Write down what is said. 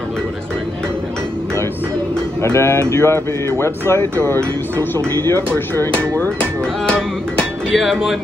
Normally when I swing. Nice. And then do you have a website or use social media for sharing your work? Or? Yeah, I'm on.